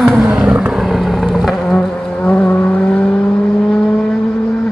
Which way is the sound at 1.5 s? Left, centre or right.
Centre.